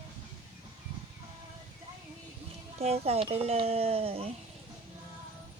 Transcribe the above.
เทใส่ไปเลย